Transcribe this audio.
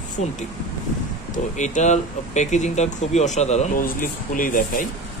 ফোনটি। তো এটার প্যাকেজিংটা খুবই অসাধারণ, ক্লোজলি খুলেই দেখাই।